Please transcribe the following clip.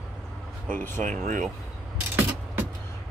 of the same reel.